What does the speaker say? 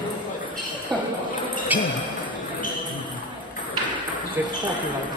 絶好球だ。